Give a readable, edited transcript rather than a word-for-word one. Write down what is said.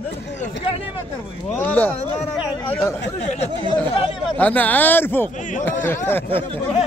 لا أنا عارفه.